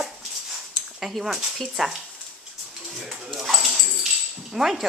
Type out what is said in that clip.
And he wants pizza. Yeah, put it on YouTube. I'm going to.